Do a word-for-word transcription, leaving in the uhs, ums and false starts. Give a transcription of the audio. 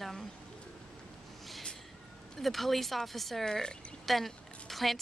Um, the police officer then planted.